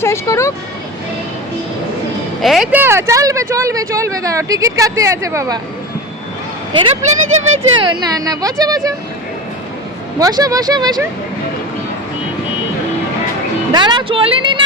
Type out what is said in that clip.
শেষ করুক। এই তো চলবে চলবে চলবে, দাঁড়াও, টিকিট কাটতে আছে বাবা। এরোপ্লেনে চেপেছো? না না, বসো বসো বসো বসো বসো, দাঁড়াও, চলেনি না।